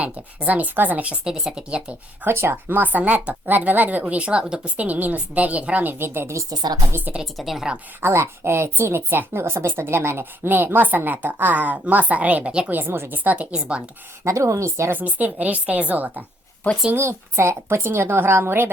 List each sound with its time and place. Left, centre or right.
0.0 s speech: right
1.2 s speech: centre
2.2 s speech: right
6.6 s a woman's voice: right
7.3 s speech: centre
8.0 s speech: right; by 12.7 s centre
12.7 s speech: right; by 13.8 s centre
14.3 s a woman's voice: right
14.9 s speech: right
16.9 s speech: right